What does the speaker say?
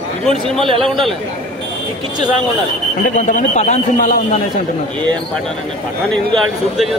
ఇటువంటి సినిమాలు ఎలా ఉండాలి? కిక్కిచ్చే సాంగ్ ఉండాలి. అంటే కొంతమంది పఠాన్ సినిమాలా ఉందనేసి అంటున్నారు. ఏం పఠాన్? పఠాన్ ఎందుకు ఆడికి సుడ్డు దగ్గర.